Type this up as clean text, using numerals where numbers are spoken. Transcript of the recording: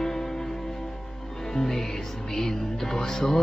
Nézd, mind boszorkány.